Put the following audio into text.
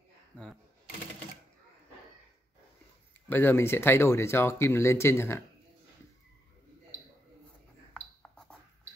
Đó. Bây giờ mình sẽ thay đổi để cho kim lên trên chẳng hạn.